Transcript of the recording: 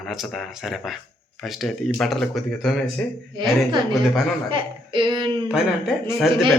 నచ్చదా? సరేపా, first అయితే ఈ బట్టలు కొద్దిగా తోమేసి అరేంజ్. కొద్ది పని ఉన్నది. పని అంటే సర్ది.